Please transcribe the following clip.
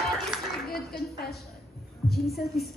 What is your good confession? Jesus is